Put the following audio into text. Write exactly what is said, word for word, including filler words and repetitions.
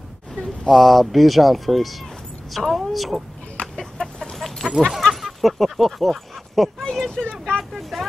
Uh, Bichon Frise. Oh. You should have gotten that.